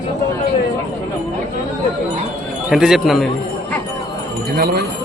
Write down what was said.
ఎంత చెప్పినాం ఇవి? 1.40.